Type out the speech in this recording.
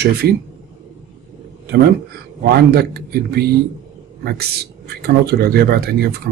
شايفين؟ تمام. وعندك ال P Max في قنوات رياضية بقى تانية، في.